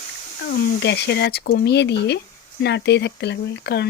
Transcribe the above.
গ্যাসের আঁচ কমিয়ে দিয়ে নাড়তেই থাকতে লাগবে, কারণ।